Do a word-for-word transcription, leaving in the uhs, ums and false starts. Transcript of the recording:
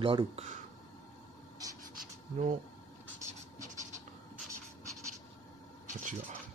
ラルクの、こちら。